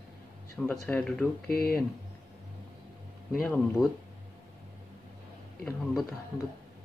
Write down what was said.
Sempat saya dudukin. Ini lembut. Ya lembut lah, lembut.